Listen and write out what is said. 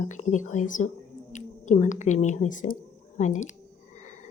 দেখুৱাইছোঁ কিমান ক্ৰিমি হৈছে, হয়নে?